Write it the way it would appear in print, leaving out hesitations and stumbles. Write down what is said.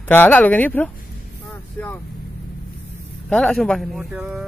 Galak lho kene, Bro. Ah, sial. Galak sumpah ini. Model.